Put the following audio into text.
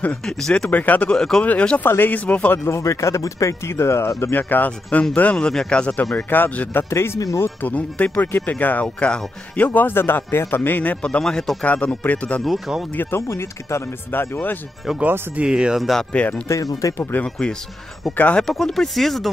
Gente, o mercado, como eu já falei isso, vou falar de novo, o mercado é muito pertinho da minha casa. Andando da minha casa até o mercado, gente, dá 3 minutos, não tem por que pegar o carro. E eu gosto de andar a pé também, né, pra dar uma retocada no preto da nuca. Olha um dia tão bonito que tá na minha cidade hoje. Eu gosto de andar a pé, não tem problema com isso. O carro é pra quando precisa de